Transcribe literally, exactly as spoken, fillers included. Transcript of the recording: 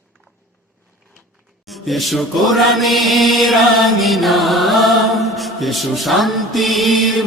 এসো কোরআনের আঙিনা, এসো শান্তির।